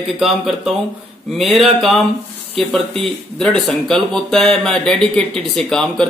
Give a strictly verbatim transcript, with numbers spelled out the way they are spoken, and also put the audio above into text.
के काम करता हूँ। मेरा काम के प्रति दृढ़ संकल्प होता है, मैं डेडिकेटेड से काम करता।